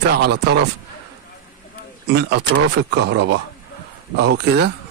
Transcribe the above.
على طرف من أطراف الكهرباء اهو كده.